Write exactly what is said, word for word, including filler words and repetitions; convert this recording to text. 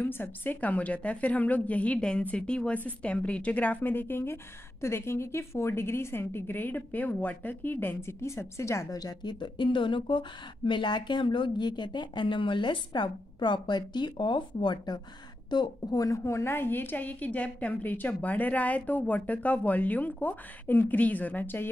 सबसे कम हो जाता है। फिर हम लोग यही density versus temperature graph में देखेंगे तो देखेंगे कि four degree centigrade पे वाटर की डेंसिटी सबसे ज़्यादा हो जाती है। तो इन दोनों को मिला के हम लोग ये कहते हैं anomalous property of water. तो हो, होना ये चाहिए कि जब टेम्परेचर बढ़ रहा है तो वाटर का वॉल्यूम को इंक्रीज़ होना चाहिए।